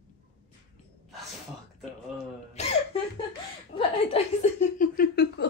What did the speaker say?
That's fucked up. But I thought you said you wanted to go.